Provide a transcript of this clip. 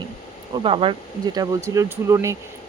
ওর বাবার যেটা বলছিল ঝুলনে।